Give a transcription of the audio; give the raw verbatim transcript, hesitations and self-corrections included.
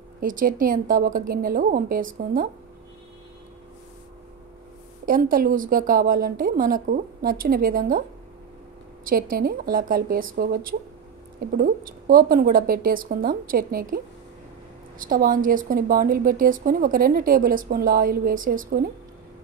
ఈ చట్నీ అంతా ఒక గిన్నెలో వంపేసుకుందాం. ఎంత లూజ్గా కావాలంటే మనకు నచ్చిన విధంగా చట్నీని అలా కలిపేసుకోవచ్చు. ఇప్పుడు పోపును కూడా పెట్టేసుకుందాం చట్నీకి. స్టవ్ ఆన్ చేసుకుని బాండిల్ పెట్టేసుకొని ఒక రెండు టేబుల్ స్పూన్ల ఆయిల్ వేసేసుకొని.